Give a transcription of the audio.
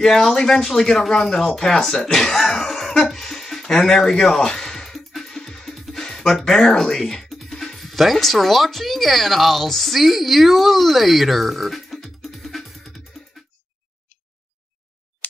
Yeah, I'll eventually get a run that'll pass it. And there we go. But barely. Thanks for watching, and I'll see you later.